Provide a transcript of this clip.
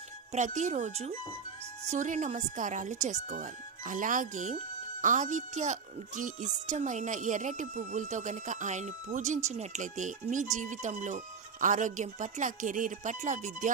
ప్రతిరోజు సూర్య నమస్కారాలు చేసుకోవాలి. అలాగే ఆదిత్యకి ఇష్టమైన ఎర్రటి పువ్వులతో గనక ఆయన్ని పూజించినట్లయితే మీ జీవితంలో ఆరోగ్యం పట్ల, కెరీర్ పట్ల, విద్యా